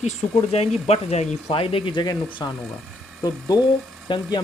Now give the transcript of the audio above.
सिकुड़ जाएंगी, बट जाएंगी, फ़ायदे की जगह नुकसान होगा। तो दो टंकियाँ।